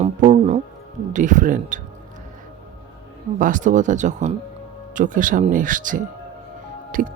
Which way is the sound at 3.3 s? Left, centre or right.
Right.